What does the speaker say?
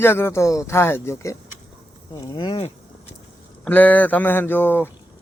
ઉજાગરો તો થાય જ જો કે. એટલે તમે હે ને જો.